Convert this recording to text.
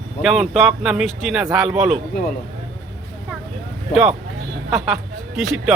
কেমন, টক না মিষ্টি না ঝাল বলো? বলো। টক। কিসের টক?